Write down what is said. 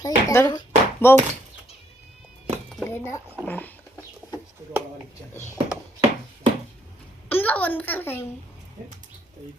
ধরো বউ। আমরা অন্ধকার খাইব।